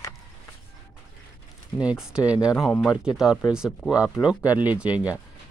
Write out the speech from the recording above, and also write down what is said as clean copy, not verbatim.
Next है इधर homework के तौर पर सबको आप लोग कर लीजिएगा।